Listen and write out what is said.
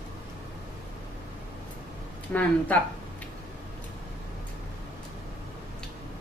Mantap.